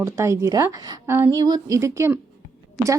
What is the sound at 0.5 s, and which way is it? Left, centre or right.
Speech, right.